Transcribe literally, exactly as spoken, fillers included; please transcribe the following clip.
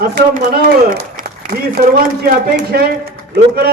असं म्हणावं ही सर्वांची अपेक्षा आहे. लवकरात.